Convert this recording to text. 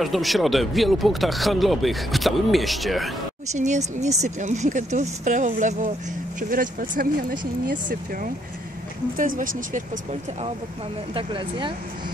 Każdą środę w wielu punktach handlowych w całym mieście. Się nie sypią. Mogę tu w prawo, w lewo przebierać palcami, one się nie sypią. To jest właśnie świerk pospolity, a obok mamy daglezję.